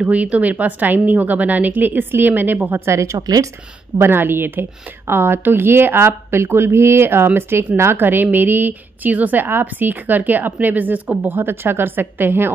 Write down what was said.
हुई तो मेरे पास टाइम नहीं होगा बनाने के लिए, इसलिए मैंने बहुत सारे चॉकलेट्स बना लिए थे। तो ये आप बिल्कुल भी मिस्टेक ना करें। मेरी चीज़ों से आप सीख करके अपने बिज़नेस को बहुत अच्छा कर सकते हैं।